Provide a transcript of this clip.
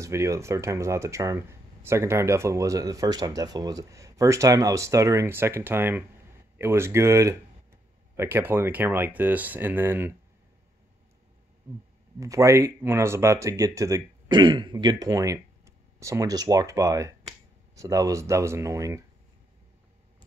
Video. The third time was not the charm. Second time definitely wasn't. The first time definitely wasn't. First time I was stuttering. Second time it was good. I kept holding the camera like this, and then right when I was about to get to the good point, someone just walked by. So that was annoying.